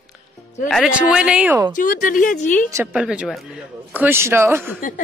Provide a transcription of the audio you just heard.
अरे छुए नहीं हो, छू तो लिया जी, चप्पल पे छुआ। खुश रहो।